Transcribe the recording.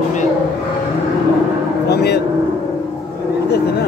From here. From here. इधर से ना।